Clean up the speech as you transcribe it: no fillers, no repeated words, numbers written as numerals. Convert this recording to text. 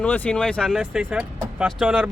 NOC, invoice అన్నీ వస్తాయి sir. First owner.